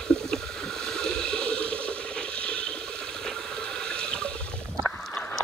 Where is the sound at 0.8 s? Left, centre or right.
Centre.